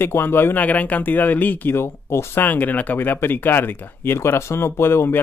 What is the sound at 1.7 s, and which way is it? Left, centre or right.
Speech, left.